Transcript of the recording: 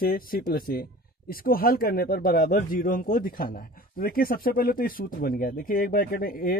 A C plus A, इसको हल करने पर बराबर 0 हमको दिखाना है। तो देखिए सबसे पहले तो ये सूत्र बन गया। देखिए एक ब्रैकेट में ए